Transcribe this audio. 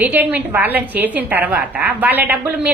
Retirement వాళ్ళని చేసిన తర్వాత వాళ్ళ డబ్బులు మీరు.